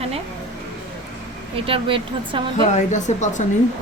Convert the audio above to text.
এখানে এটার ওয়েট হচ্ছে আমাদের, হ্যাঁ, এটা আছে 5 আনি।